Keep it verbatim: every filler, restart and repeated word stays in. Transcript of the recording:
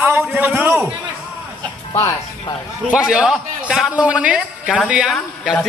Audio dulu. Pas, pas. Pas ya. Satu menit gantian. Jadi.